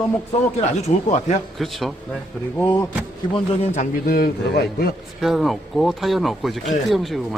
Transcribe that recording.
써먹기는 아주 좋을 것 같아요. 그렇죠. 네, 그리고 기본적인 장비들 들어가 있고요. 스페어는 없고 타이어는 없고 이제 키트 형식으로만.